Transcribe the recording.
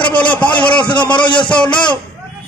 కార్యక్రమంలో పాల్గొనాల్సిందిగా మనవి చేస్తా ఉన్నాం.